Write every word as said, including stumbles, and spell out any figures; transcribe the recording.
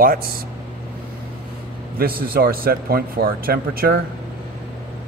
Watts. This is our set point for our temperature.